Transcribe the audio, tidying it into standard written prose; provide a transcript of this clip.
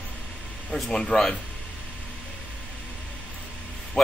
There's OneDrive.